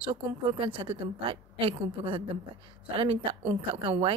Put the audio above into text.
So, kumpulkan satu tempat. Kumpulkan satu tempat. Soalan minta ungkapkan Y.